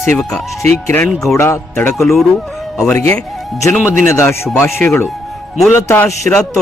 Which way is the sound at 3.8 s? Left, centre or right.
Left.